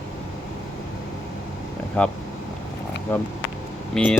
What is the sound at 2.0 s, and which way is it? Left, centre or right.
Speech, centre.